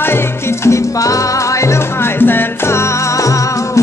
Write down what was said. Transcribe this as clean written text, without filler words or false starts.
คิดคิดไปแล้วให้แสนเศร้า